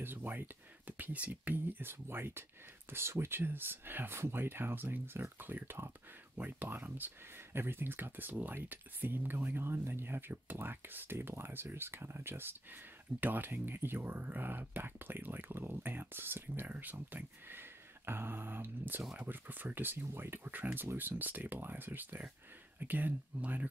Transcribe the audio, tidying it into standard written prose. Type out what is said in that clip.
Is white, the PCB is white, the switches have white housings or clear top, white bottoms. Everything's got this light theme going on. Then you have your black stabilizers kind of just dotting your back plate like little ants sitting there or something. So I would have preferred to see white or translucent stabilizers there. Again, minor.